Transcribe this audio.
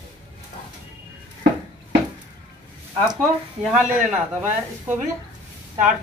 आपको यहाँ ले लेना। तो मैं इसको भी चाट।